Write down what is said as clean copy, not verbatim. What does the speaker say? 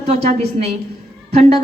त्वचा दिसणे, थंड.